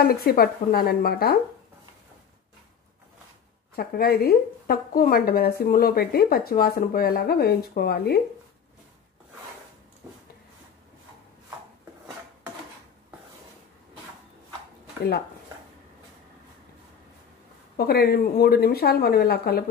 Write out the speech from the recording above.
Mixie పట్టుకున్నాను అనమాట. చక్కగా ఇది తక్కువ మంట మీద సిమ్లో పెట్టి పచ్చివాసన పోయేలాగా వేయించుకోవాలి. ఇలా ఒక 2-3 నిమిషాలు మనం ఇలా కలుపుతూ.